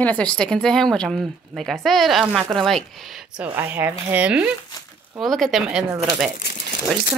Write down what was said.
Peanuts are sticking to him, which I'm, like I said, I'm not gonna like. So I have him. We'll look at them in a little bit. We're just gonna